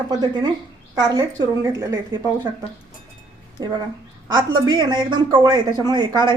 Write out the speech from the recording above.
पद्धतीने कारले चिरून घेतलेले आहेत, हे पाहू शकता. हे बघा, आतलं बी आहे ना एकदम कवळं आहे, त्याच्यामुळे हे काढायचं.